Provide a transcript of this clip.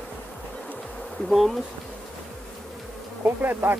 E vamos completar.